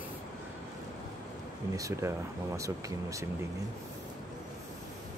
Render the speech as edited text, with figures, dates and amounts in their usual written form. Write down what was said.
Ini sudah memasuki musim dingin.